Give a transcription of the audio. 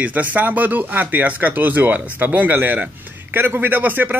Sexta, sábado até às 14 horas, tá bom, galera? Quero convidar você para